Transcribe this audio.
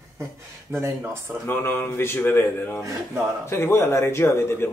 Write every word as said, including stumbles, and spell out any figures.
Non è il nostro. No, no, non vi ci vedete, no? No, no. Senti, voi alla regia avete Pier